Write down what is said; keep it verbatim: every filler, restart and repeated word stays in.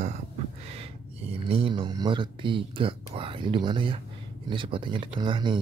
Ini nomor tiga. Wah, ini di mana ya? Ini sepertinya di tengah nih.